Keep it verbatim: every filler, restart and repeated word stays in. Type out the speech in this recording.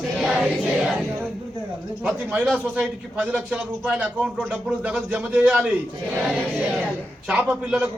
ప్రతి మహిళా సొసైటీకి పది లక్షల రూపాయల అకౌంట్లో డబ్బులు నగదు జమ చేయాలి. చేప పిల్లలకు.